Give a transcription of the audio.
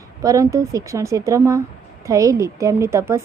પરંતુ શિક્ષણ ક્ષેત્રમાં થયેલી તેમની તપસ્યા.